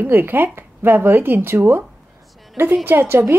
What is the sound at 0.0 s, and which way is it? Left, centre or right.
A woman's voice, right.